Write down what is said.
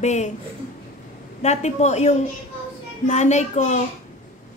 Dati po yung nanay ko,